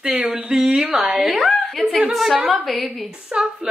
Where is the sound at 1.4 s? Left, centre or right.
Centre.